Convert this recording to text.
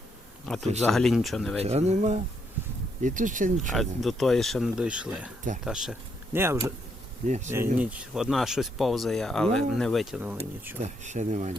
А тут взагалі нічого не витягнули. Цього нема. І тут ще нічого нема. А до тої ще не дійшли. Так. Та ще. Ні, вже ні, Ні, ще ні. ніч. Одна щось повзає, але Ну. не витягнули нічого. Так, ще нема.